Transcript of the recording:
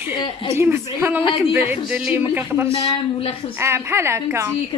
ديما سبحان الله كنبعد اللي ما كنقدرش. ولا خرجتي. آه، بحال هكا.